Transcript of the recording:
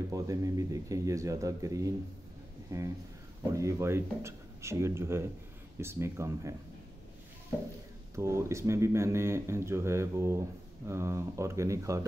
पौधे में भी देखें, ये ज़्यादा ग्रीन हैं और ये वाइट शेड जो है इसमें कम है। तो इसमें भी मैंने जो है वो ऑर्गेनिक खाद।